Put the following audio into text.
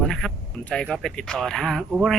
นะครับ สนใจก็ไปติดต่อทาง Overland